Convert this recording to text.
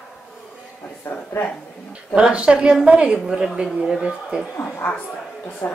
quale strada prendere, no? Ma lasciarli andare che vorrebbe dire per te? No, basta, passare.